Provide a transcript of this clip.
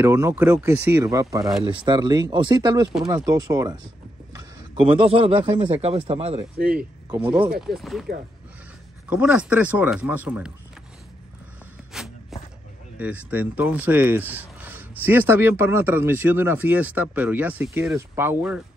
Pero no creo que sirva para el Starlink. O sí, tal vez por unas 2 horas. Como en 2 horas, ¿verdad, Jaime? Se acaba esta madre. Sí. Como dos. Esta es chica. Como unas 3 horas, más o menos. Entonces, sí está bien para una transmisión de una fiesta, pero ya si quieres power,